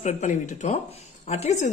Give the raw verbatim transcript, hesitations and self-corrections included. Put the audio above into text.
Spread பண்ணி விட்டுட்டோம். At least.